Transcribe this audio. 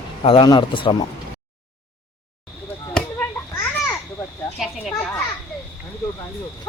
അതാണ് അടുത്ത ശ്രമം.